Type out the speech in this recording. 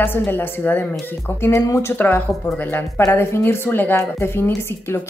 El de la Ciudad de México, tienen mucho trabajo por delante para definir su legado, definir si lo